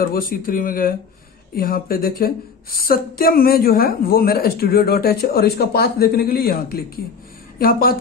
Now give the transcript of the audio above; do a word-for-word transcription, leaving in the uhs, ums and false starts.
Turbo C three में गए, यहाँ पे देखें सत्यम में जो है वो मेरा studio dot H है और इसका पाथ देखने के लिए यहाँ क्लिक किए। यहाँ पाथ।